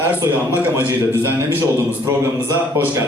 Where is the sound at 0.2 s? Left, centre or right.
Right.